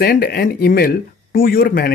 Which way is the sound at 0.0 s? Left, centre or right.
Left.